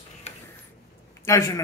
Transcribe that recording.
I shouldn't.